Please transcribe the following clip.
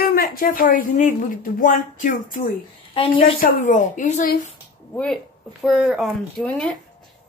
Jeff Hardy is unique, we get the 1, 2, 3. And that's how we roll. Usually, if we're doing it,